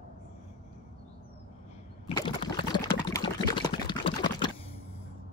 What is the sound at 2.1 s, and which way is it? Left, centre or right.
Liquid, centre.